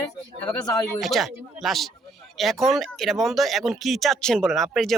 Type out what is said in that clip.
এবারে যাই। আচ্ছা, লাস্ট, এখন এটা বন্ধ, এখন কি চাচ্ছেন বলেন আপনি যে?